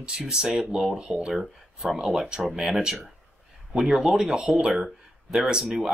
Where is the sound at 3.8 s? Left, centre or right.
Centre.